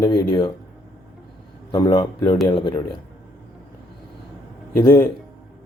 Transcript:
Video നമ്മൾ upload ചെയ്യാനുള്ള പരിപാടിയാണ് ഇത്.